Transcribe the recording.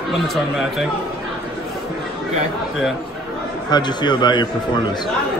Win the tournament, I think. Okay. Yeah. How'd you feel about your performance?